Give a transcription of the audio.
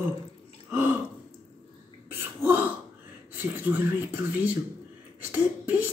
Pessoal, fica que não gravei aquele vídeo. Isto é.